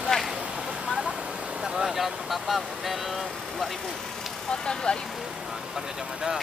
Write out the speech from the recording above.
Ke mana, Bang? Ke Jalan Ketapang, Hotel 2000. Hotel 2000. Nah, depan Gajah Mada.